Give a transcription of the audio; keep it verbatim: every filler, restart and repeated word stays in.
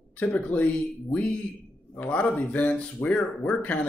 Typically, we, a lot of events, we're, we're kind